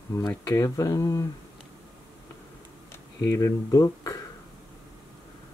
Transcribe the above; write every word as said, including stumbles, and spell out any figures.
Mike Evans, Ian Book.